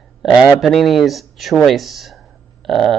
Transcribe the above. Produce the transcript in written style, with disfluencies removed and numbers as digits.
Panini's Choice.